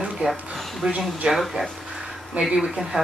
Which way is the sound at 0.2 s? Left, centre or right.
Right.